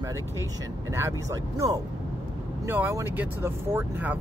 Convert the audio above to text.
Medication. And Abby's like, no, no, I want to get to the fort and have